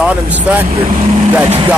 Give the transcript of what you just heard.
Autonomous factor that you got.